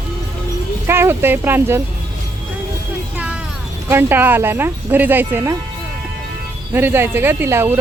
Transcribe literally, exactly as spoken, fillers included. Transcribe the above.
काय होतंय प्रांजल? कंटाळा आलाय ना? घरी जायचंय ना? घरी जायचंय का तिला? उर.